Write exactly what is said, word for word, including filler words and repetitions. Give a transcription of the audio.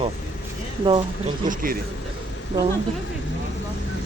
Добре. Тонкошкірі. Добре.